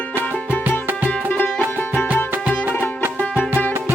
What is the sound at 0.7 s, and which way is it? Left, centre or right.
Music, right.